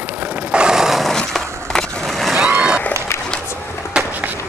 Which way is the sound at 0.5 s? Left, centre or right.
Centre.